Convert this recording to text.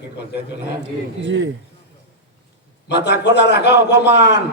কি না? মাথা খোলা রাখা অপমান।